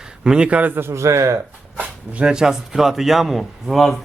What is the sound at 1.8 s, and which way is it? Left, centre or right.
Speech, centre.